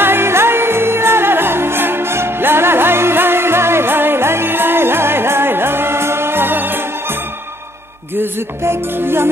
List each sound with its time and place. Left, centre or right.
0.0 s music: right
8.2 s music: right